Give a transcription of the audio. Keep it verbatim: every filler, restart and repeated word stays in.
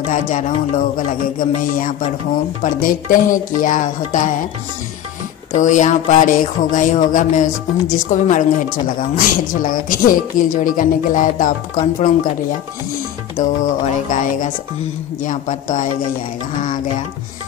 उधर जा रहा हूँ, लोगों को लगेगा मैं यहाँ पर हूँ, पर देखते हैं क्या होता है। तो यहाँ पर एक होगा ही होगा, मैं उस जिसको भी मारूंगा हेडशॉट लगाऊंगा। हेडशॉट लगा के एक किल चोरी करने के लिए आया तो आप कंफर्म कर रही है। तो और एक आएगा यहाँ पर, तो आएगा ही आएगा। हाँ आ गया।